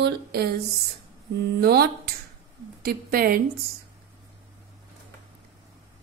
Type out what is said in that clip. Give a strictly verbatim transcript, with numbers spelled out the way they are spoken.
Is not depends.